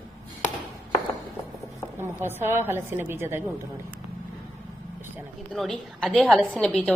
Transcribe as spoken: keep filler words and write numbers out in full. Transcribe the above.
ನಮ್ಮ ಹೊಸ ಹಲಸಿನ ಬೀಜದಾಗೆ ಉಂಟು ನೋಡಿ, ಎಷ್ಟು ಚೆನ್ನಾಗಿ. ಇದು ನೋಡಿ, ಅದೇ ಹಲಸಿನ ಬೀಜ.